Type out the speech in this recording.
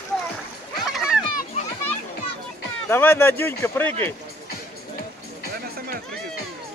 Давай, Надюнька, прыгай. Она сама прыгает.